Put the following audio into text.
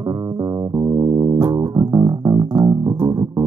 (no speech)